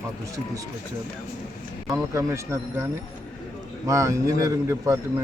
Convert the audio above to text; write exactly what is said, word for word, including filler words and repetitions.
మా దృష్టికి తీసుకొచ్చారు. జోనల్ కమిషనర్ కానీ మా ఇంజనీరింగ్ డిపార్ట్మెంట్.